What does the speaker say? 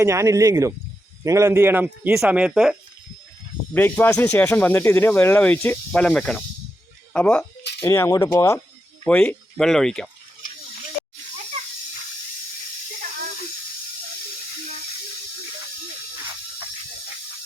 ഞാനില്ലെങ്കിലും നിങ്ങൾ എന്ത് ചെയ്യണം, ഈ സമയത്ത് ബ്രേക്ക്ഫാസ്റ്റിന് ശേഷം വന്നിട്ട് ഇതിന് വെള്ളം ഒഴിച്ച് വലം വെക്കണം. അപ്പോൾ ഇനി അങ്ങോട്ട് പോകാം, പോയി വെള്ളമൊഴിക്കാം.